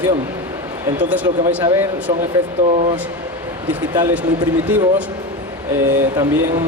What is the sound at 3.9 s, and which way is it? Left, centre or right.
A man's voice, centre.